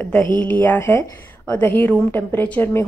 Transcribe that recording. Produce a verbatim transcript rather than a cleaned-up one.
दही लिया है और दही रूम टेम्परेचर में।